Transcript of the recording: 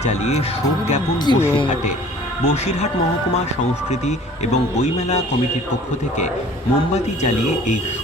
জ্বালিয়ে শোক জ্ঞাপন বসিরহাটে। বসিরহাট মহকুমা সংস্কৃতি এবং বইমেলা কমিটির পক্ষ থেকে মোমবাতি জ্বালিয়ে এই।